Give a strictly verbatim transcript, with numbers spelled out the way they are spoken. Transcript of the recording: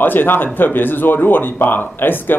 而且它很特别，是说如果你把 x 跟